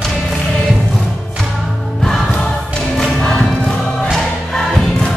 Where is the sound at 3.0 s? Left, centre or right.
Centre.